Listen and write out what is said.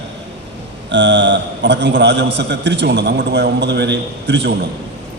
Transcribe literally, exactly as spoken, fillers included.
ആ, വടക്കുംകൂർ രാജവംശത്തെ തിരിച്ചു കൊണ്ടുവന്നു. അങ്ങോട്ട് പോയ ഒമ്പത് പേരെ തിരിച്ചു കൊണ്ടുവന്നു.